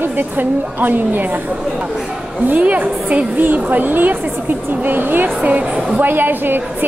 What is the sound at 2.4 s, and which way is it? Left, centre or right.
A woman's voice, right.